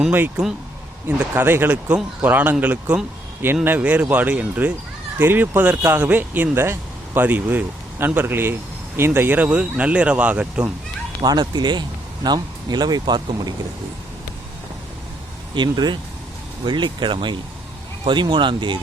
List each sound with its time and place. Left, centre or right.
1.4 s speech: right
11.2 s speech: right
15.5 s speech: right
16.6 s speech: right